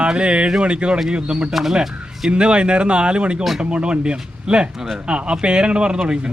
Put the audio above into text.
രാവിലെ 7 മണിക്ക് തുടങ്ങി യുദ്ധം വിട്ടാണ് അല്ലേ? ഇന്ന് വൈകുന്നേരം 4 മണിക്ക് ഓട്ടം പോകേണ്ട വണ്ടിയാണ് അല്ലേ? ആ പേരങ്ങോട്ട് പറഞ്ഞു തുടങ്ങി.